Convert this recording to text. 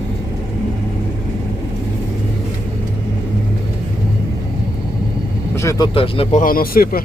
Жито теж непогано сипе.